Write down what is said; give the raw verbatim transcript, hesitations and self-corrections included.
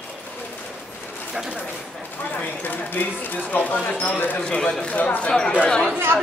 Excuse me, can you please just stop on this now? Let them be by themselves. Thank you very much.